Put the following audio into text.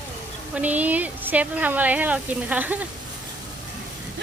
วันนี้เชฟจะทำอะไรให้เรากินคะ?